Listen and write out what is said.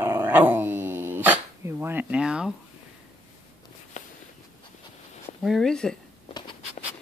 You want it now? Where is it?